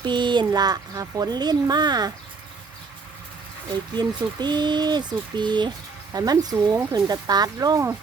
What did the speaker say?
ปีนั่นละ หาฝนรินมา ได้กินซุปีซุปี ให้มันสูงขึ้นก็ตัดลง